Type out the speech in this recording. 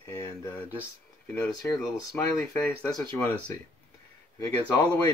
And just, if you notice here, the little smiley face, that's what you want to see. If it gets all the way